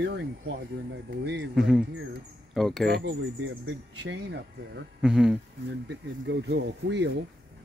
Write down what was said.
Steering quadrant, I believe, right here. Okay. Probably be a big chain up there. And it'd go to a wheel.